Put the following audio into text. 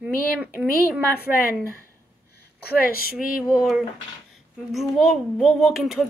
Me and my friend Chris, we were working.